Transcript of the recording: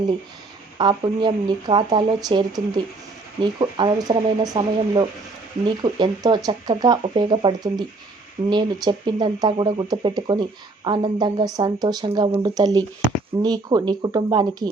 ఆ పుణ్యం నీ ఖాతాలో చేరుతుంది. నీకు అనవసరమైన సమయంలో నీకు ఎంతో చక్కగా ఉపయోగపడుతుంది. నేను చెప్పిందంతా కూడా గుర్తుపెట్టుకొని ఆనందంగా సంతోషంగా ఉండు తల్లి. నీకు నీ కుటుంబానికి.